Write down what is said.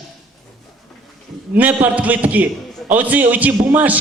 Не партквитки, а оті бумажки.